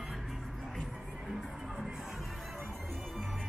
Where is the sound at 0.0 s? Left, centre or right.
Centre.